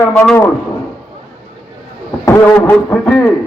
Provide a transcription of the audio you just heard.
মানুষ, প্রিয় উপস্থিতি।